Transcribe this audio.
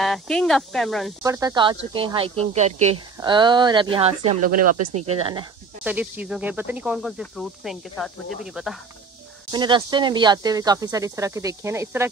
King of Cameron ऊपर तक आ चुके हैं हाइकिंग करके, और अब यहाँ से हम लोगों ने वापस नीचे जाना है। मुख्तलिफ चीज़ों के पता नहीं कौन कौन से फ्रूट्स हैं इनके साथ, मुझे भी नहीं पता। मैंने रास्ते में भी आते हुए काफ़ी सारे इस तरह के देखे हैं ना, इस तरह।